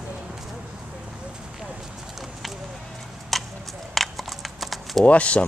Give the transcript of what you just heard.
Awesome.